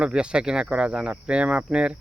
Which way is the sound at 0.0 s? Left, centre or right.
Right.